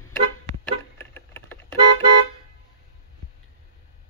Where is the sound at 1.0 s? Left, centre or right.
Centre.